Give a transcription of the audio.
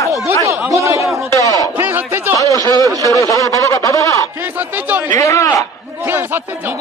警察手帳。逮捕してるそこのパトカー。警察手帳。逃げるな。警察手帳。